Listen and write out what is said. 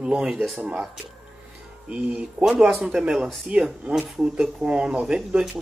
Longe dessa marca. E quando o assunto é melancia, uma fruta com 92%